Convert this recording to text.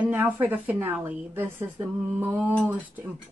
And now for the finale. This is the most